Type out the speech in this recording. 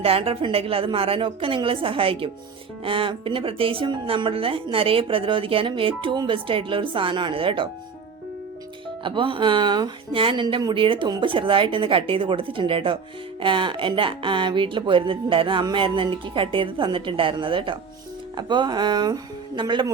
Dandruff ഉണ്ടെങ്കിൽ അത് മാറാനും ഒക്കെ നിങ്ങളെ സഹായിക്കും. പിന്നെ പ്രത്യേകിച്ചും നമ്മളുടെ നരയെ പ്രതിരോധിക്കാനും ഏറ്റവും ബെസ്റ്റായിട്ടുള്ള ഒരു സാധനമാണിത് കേട്ടോ. അപ്പോൾ ഞാൻ എന്റെ മുടിയുടെ തുമ്പ് ചെറുതായിട്ടൊന്ന് കട്ട് ചെയ്ത് കൊടുത്തിട്ടുണ്ട് കേട്ടോ. എന്റെ വീട്ടിൽ പോയിരുന്നിട്ടുണ്ടായിരുന്നു, അമ്മയായിരുന്നു എനിക്ക് കട്ട് ചെയ്ത് തന്നിട്ടുണ്ടായിരുന്നത് കേട്ടോ. അപ്പോൾ നമ്മളുടെ